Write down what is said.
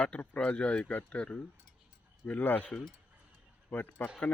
Water project కట్టారు villas. వాటి పక్కనే.